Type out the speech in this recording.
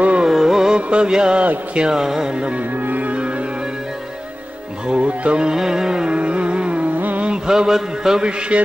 भूतं भवद्भविष्य।